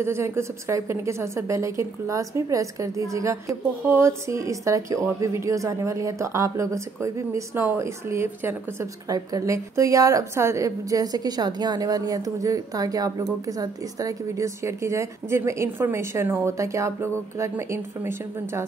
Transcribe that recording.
तो चैनल को सब्सक्राइब करने के साथ साथ बेल आइकन को लाजमी प्रेस कर दीजिएगा कि बहुत सी इस तरह की और भी वीडियोस आने वाली हैं, तो आप लोगों से कोई भी मिस ना हो, इसलिए चैनल को सब्सक्राइब कर लें। तो यार अब जैसे कि शादियां आने वाली हैं तो मुझे था कि आप लोगों के साथ इस तरह की वीडियोस शेयर की जाए जिनमें इंफॉर्मेशन हो, ताकि आप लोगों तक मैं इंफॉर्मेशन पहुँचा।